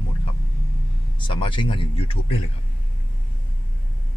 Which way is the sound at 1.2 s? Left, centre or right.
Centre.